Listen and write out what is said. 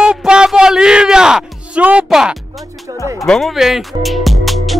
Chupa, Bolívia! Chupa! Vamos ver, hein?